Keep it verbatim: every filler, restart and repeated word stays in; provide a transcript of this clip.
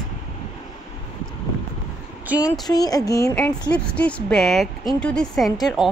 Chain three again and slip stitch back into the center of.